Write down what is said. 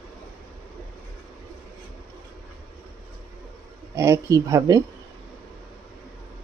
একইভাবে।